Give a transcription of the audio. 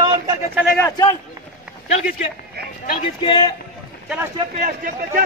On करके चलेगा। चल चल खींच के, चल खींच के, चल स्टेप पे चल।